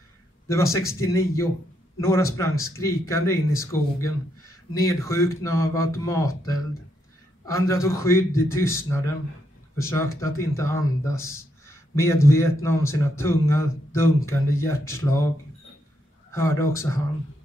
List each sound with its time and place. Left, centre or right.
0.7 s speech: centre
16.3 s speech: centre